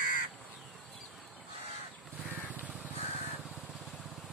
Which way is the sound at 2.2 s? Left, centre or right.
Right.